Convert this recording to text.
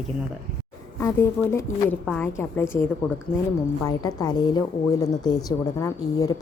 അതേപോലെ ഈ ഒരു പായ്ക്ക് അപ്ലൈ ചെയ്ത് കൊടുക്കുന്നതിന് മുമ്പായിട്ട് തലയിൽ ഓയിലൊന്ന് തേച്ച് കൊടുക്കണം. ഈ ഒരു.